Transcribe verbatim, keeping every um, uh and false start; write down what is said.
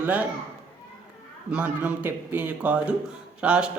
మరణం తెప్పి కాదు. రాష్ట్ర.